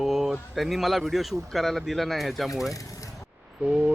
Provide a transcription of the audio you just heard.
त्यांनी मला video shoot करायला दिलं नाही ह्याच्यामुळे. तो.